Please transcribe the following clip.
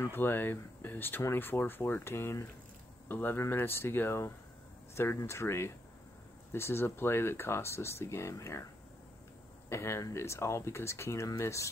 Play, it was 24-14, 11 minutes to go, 3rd and 3. This is a play that cost us the game here. And it's all because Keenum missed.